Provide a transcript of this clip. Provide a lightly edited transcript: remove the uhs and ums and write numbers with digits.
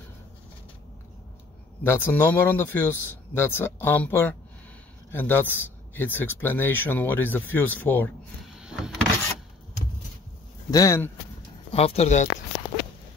That's a number on the fuse, that's an ampere, and that's its explanation what is the fuse for. Then after that,